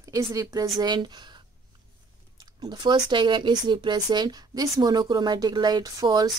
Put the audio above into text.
is represent The first diagram is represent this monochromatic light falls.